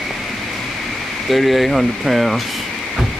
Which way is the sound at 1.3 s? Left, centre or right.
Centre.